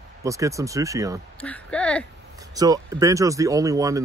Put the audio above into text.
Let's get some sushi on. Okay. So Bancho's the only one in